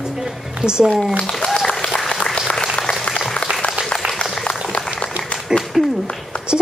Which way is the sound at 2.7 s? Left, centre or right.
Left.